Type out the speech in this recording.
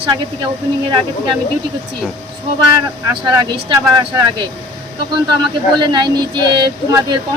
আগে থেকে, ওপেনিং এর আগে থেকে আমি ডিউটি করছি, সবার আসার আগে, স্টাফ আসার আগে। তখন তো আমাকে বলে নেয়নি যে তোমাদের।